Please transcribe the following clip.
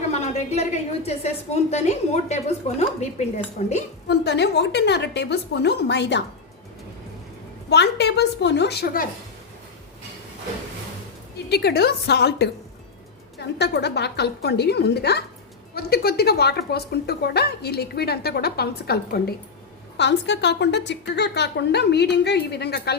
మనం రెగ్యులర్గా యూజ్ చేసే స్పూన్తోని 3 టేబుల్ స్పూను బియ్య పిండి వేసుకోండి. స్పూన్తోనే 1.5 టేబుల్ స్పూను మైదా, 1 table spoon sugar, చిటికెడు సాల్ట్. అంతా కూడా బాగా కలుపుకోండి. ముందుగా కొద్ది కొద్దిగా వాటర్ పోసుకుంటూ కూడా ఈ లిక్విడ్ అంతా కూడా పల్చ కలుపుకోండి. పల్చగా కాకుండా చిక్కగా కాకుండా మీడియంగా ఈ విధంగా.